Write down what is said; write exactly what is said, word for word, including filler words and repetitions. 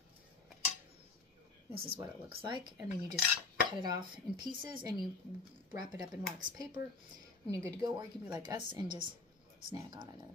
This is what it looks like. And then you just cut it off in pieces and you wrap it up in wax paper and you're good to go. Or you can be like us and just snack on it.